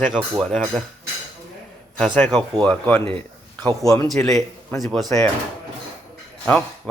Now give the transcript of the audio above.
ส่ข้าวคั่วนะครับเด้อ ถ้าใส่ข้าวคั่วก่อนนี่ข้าวคั่วมันสิเละมันสิบ่แซ่บ เอา